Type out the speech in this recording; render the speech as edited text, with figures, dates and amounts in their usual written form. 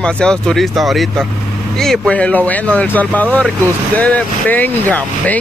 Demasiados turistas ahorita. Y pues es lo bueno del Salvador, que ustedes vengan.